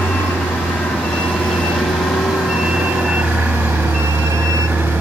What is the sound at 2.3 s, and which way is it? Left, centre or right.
Reversing beeps, centre.